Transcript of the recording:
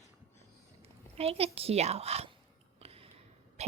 아이고 귀여워.